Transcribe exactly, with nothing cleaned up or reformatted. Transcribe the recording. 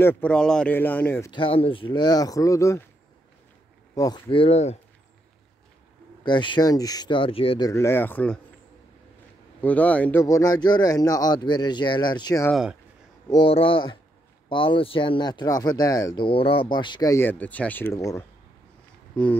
Buralar elənib, təmiz, ləyaqlıdır. Bax, belə qəşəng işlər gedir, ləyaqlı. Bu da indi buna görə nə ad verəcəklər ki, ha, ora Balınsiyanın ətrafı deyildi, ora başqa yerdir çəkilib ora. Hmm.